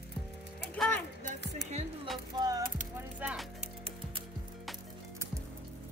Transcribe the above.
A gun. That's the handle of, what is that?